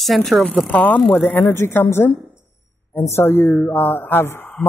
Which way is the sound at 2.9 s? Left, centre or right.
Left.